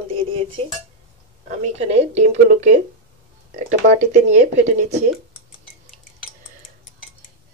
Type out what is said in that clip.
দিয়ে দিয়েছি। আমি এখানে ডিমগুলোকে একটা বাটিতে নিয়ে ফেটে নিচ্ছি।